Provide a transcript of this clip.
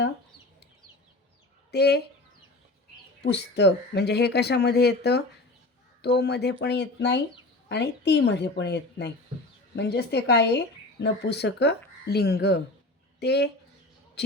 ते पुस्तक म्हणजे हे कशामध्ये येतं? तो मध्ये पण येत नाही आणि ती मध्ये पण येत नाही, म्हणजेच ते काय आहे? नपुसक लिंग. ते.